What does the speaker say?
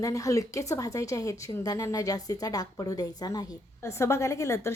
शेंगदाणे हलकेच भाजायचे आहेत, शेंगदाण्यांना जास्तीचा डाग पडू द्यायचा नाही. असं बघायला गेलं तर.